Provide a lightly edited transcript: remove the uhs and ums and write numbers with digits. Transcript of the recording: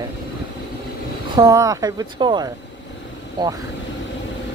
哇，还不错哎，哇。